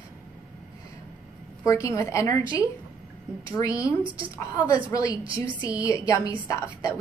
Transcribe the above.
Working with energy, dreams, just all this really juicy, yummy stuff that